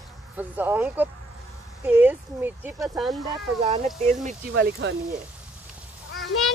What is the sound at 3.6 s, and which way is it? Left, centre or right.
Speech, right.